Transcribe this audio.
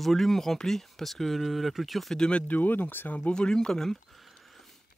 Volume rempli, parce que la clôture fait 2 mètres de haut, donc c'est un beau volume quand même.